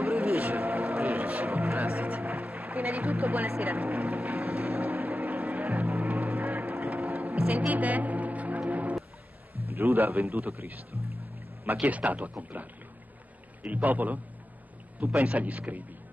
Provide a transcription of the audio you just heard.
Добрый вечер, прежде всего. Здравствуйте. Prima di tutto, buonasera a tutti. Mi sentite? Giuda ha venduto Cristo. Ma chi è stato a comprarlo? Il popolo? Tu pensa agli scribi.